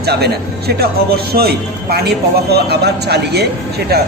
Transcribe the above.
যাবে না। সেটা অবশ্যই পানি প্রবাহ আবার চালিয়ে সেটা।